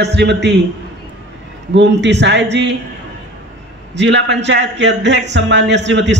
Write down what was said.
श्रीमती गोमती साय जी, जिला पंचायत के अध्यक्ष सम्मान्य श्रीमती।